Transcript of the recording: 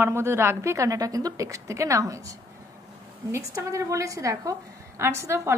মধ্যে রাখবে, কারণ এটা কিন্তু টেক্সট থেকে নেওয়া হয়েছে। নেক্সট আমাদের বলেছে দেখো, answer the.